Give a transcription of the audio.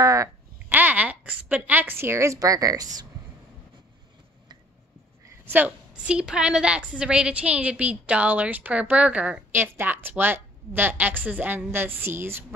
X, but X here is burgers. So C prime of X is a rate of change. It'd be dollars per burger if that's what the X's and the C's